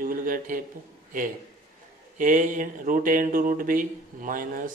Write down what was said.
You will get here a root a into root b minus.